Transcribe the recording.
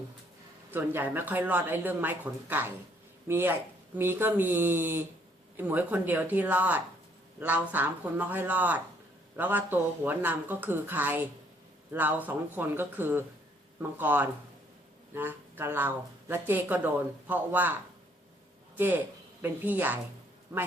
ส่วนใหญ่ไม่ค่อยรอดไอ้เรื่องไม้ขนไก่ มีก็มีไอ้หมวยคนเดียวที่รอด เราสามคนไม่ค่อยรอด แล้วก็ตัวหัวนำก็คือใคร เราสองคนก็คือมังกรนะกับเรา และเจ้ก็โดน เพราะว่าเจ้เป็นพี่ใหญ่ไม่